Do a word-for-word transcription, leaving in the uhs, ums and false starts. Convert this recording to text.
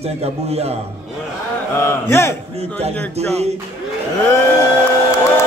Kabuya n'a plus qualité.